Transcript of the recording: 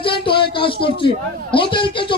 Agent হয়ে কাজ করছে, ওদেরকে।